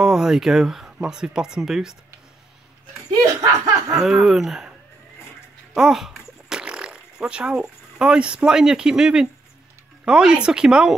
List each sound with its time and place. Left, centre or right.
0.0 s speech: centre
3.3 s a sound: right
4.0 s speech: centre
5.8 s speech: centre